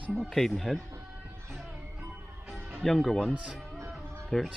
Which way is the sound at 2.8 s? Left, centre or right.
Centre.